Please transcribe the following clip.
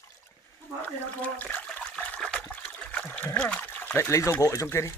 Đấy, lấy dầu gội trong kia đi.